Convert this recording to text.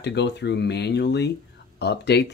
To go through manually, update.